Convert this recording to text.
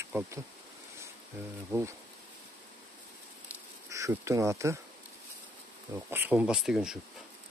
Қалыпты. Бұл шөптің аты құсқонбас деген шөп.